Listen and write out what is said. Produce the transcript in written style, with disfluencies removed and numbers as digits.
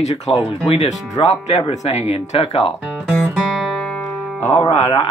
Of clothes. We just dropped everything and took off. All right,